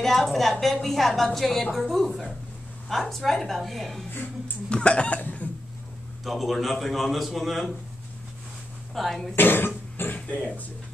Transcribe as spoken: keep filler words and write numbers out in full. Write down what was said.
Out for that bit we had about J. Edgar Hoover. I was right about him. Double or nothing on this one then? Fine with me. They exit.